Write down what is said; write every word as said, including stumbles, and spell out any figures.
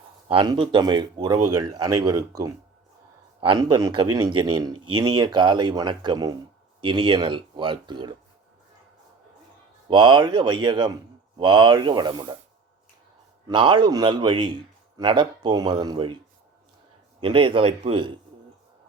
அன்பு தமிழ் உறவுகள் அனைவருக்கும் அன்பன் கவிநெஞ்சனின் இனிய காலை வணக்கமும் இனிய நல் வாழ்த்துகளும். வாழ்க வையகம், வாழ்க வளமுடன். நாளும் நல்வழி, நடப்போம் அதன் வழி. இன்றைய தலைப்பு.